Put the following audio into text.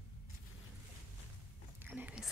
And it is